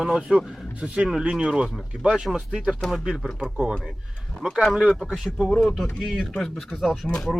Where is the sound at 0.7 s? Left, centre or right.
Centre.